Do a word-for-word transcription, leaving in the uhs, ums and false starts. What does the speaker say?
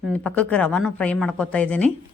ಪಕ್ಕಕ್ಕೆ ರವಾನು ಫ್ರೈ ಮಾಡ್ಕೊತಾ ಇದ್ದೀನಿ.